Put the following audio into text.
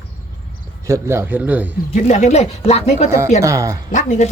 เฮ็ดแล้วเฮ็ดเลย เฮ็ดแล้วเฮ็ดเลย หลักนี้ก็จะเปลี่ยน หลักนี้ก็